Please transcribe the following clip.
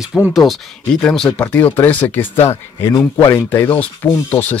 Puntos. Y tenemos el partido 13 que está en un 42.60.